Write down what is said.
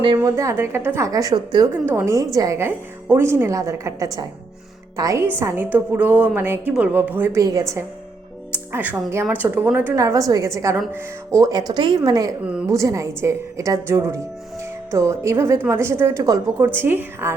ফোনের মধ্যে আধার কার্ডটা থাকা সত্ত্বেও কিন্তু অনেক জায়গায় অরিজিনাল আধার কার্ডটা চায়। তাই সানি তো পুরো মানে কি বলবো ভয় পেয়ে গেছে। আর সঙ্গে আমার ছোটো বোনও একটু নার্ভাস হয়ে গেছে, কারণ ও এতটাই মানে বুঝে নাই যে এটা জরুরি। তো এইভাবে তোমাদের সাথেও একটু গল্প করছি। আর।